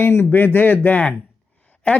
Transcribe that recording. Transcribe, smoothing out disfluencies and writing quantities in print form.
বেঁধে দেন।